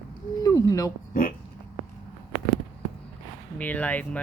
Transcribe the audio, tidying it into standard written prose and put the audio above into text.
ลูกนก มีอะไรอีกไหม